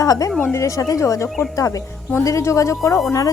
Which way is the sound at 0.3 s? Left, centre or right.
Left.